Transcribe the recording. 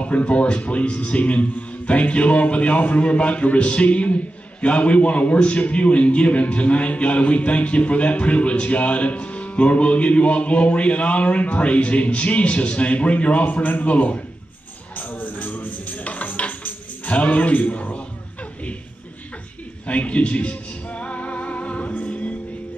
Offering for us, please, this evening. Thank you, Lord, for the offering we're about to receive. God, we want to worship you in giving tonight, God, and we thank you for that privilege, God. Lord, we'll give you all glory and honor and praise in Jesus' name. Bring your offering unto the Lord. Hallelujah. Hallelujah, Lord. Thank you, Jesus.